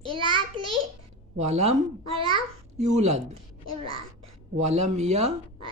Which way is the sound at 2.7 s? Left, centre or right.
Right.